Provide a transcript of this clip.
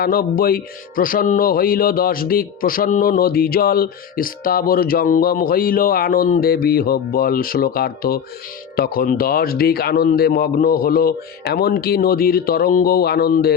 94। প্রসন্ন হইল 10 দিক প্রসন্ন নদী জল, স্থাবর জঙ্গম হইল আনন্দে বিহ্বল। শ্লোকার্থ, তখন 10 দিক আনন্দে মগ্ন হলো, এমনকি নদীর তরঙ্গও আনন্দে।